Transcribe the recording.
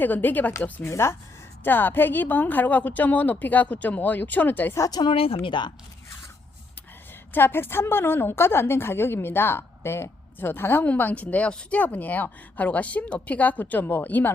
색은 4개밖에 없습니다. 자, 102번 가로가 9.5, 높이가 9.5, 6,000원짜리 4,000원에 갑니다. 자, 103번은 원가도 안 된 가격입니다. 네, 저 단화공방치인데요. 수제화분이에요. 가로가 10, 높이가 9.5, 2만.